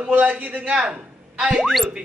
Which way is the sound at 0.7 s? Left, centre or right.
Right.